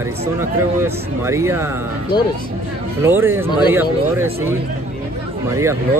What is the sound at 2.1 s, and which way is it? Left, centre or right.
Speech, centre.